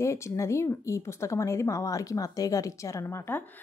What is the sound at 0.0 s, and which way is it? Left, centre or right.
A woman's voice, left.